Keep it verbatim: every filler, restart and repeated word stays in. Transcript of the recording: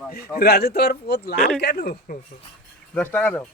রাজু, তোমার পোত লাল কেন? দশ টাকা দাও।